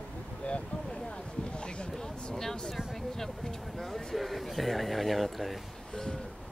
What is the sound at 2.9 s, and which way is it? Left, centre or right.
Speech, centre.